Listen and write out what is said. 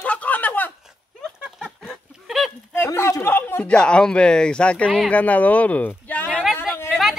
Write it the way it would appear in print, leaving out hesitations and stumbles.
No come, Juan. Ya, hombre, saquen un ganador. Ya.